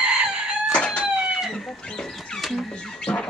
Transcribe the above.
Il aime pas trop ce petit bijou.